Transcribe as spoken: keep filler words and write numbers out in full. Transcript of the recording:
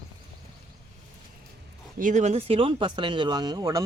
இது வந்து சிலோன் பசலைன்னு சொல்லுவாங்க. உடம்பு.